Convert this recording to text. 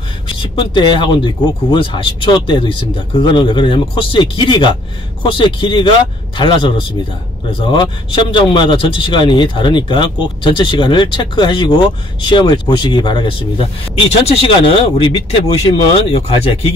10분대 학원도 있고 9분 40초대도 있습니다. 그거는 왜 그러냐면 코스의 길이가 달라서 그렇습니다. 그래서 시험장마다 전체 시간이 다르니까 꼭 전체 시간을 체크하시고 시험을 보시기 바라겠습니다. 이 전체 시간은 우리 밑에 보시면 이 과제,